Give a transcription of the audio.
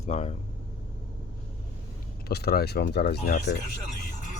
Знаю. Постараюсь вам зараз зняти.